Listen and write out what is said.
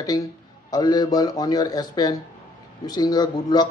Setting available on your S Pen using a Good Lock.